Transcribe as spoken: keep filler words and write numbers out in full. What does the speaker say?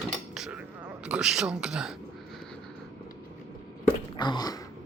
Czyli nawet go ściągnę. O.